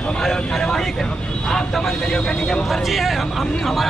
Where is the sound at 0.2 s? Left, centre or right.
Centre.